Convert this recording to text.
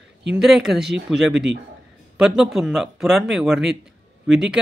इंदिरा एकादशी पूजा विधि। पद्म पुराण में वर्णित विधि के।